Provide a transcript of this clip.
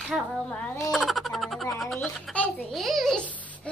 Hello, Mommy. Hello, Daddy.